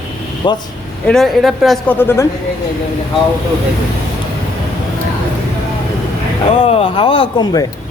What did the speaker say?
বস, এটা প্রাইস কত দেবেন? ও, হাওয়া কমবে।